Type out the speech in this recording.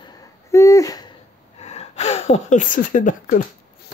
忘れなくな。